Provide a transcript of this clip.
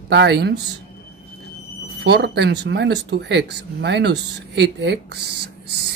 Times 4 times minus 2x minus 8x.